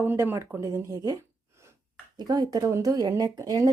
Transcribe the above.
ಉಂಡೆ ಮಾಡ್ಕೊಂಡಿದ್ದೀನಿ ಹೀಗೆ. ಈಗ ಈ ಥರ ಒಂದು ಎಣ್ಣೆ.